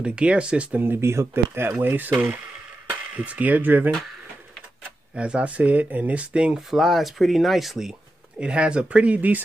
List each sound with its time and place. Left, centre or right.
0.0 s speech: centre
0.7 s speech: right
5.1 s speech: centre
6.7 s speech: centre
8.4 s speech: centre